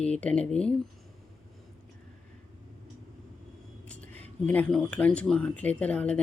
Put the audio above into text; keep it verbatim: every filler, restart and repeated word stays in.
ఏంటనేది. ఇంక నాకు నోట్లోంచి మాటలైతే రాలేదు.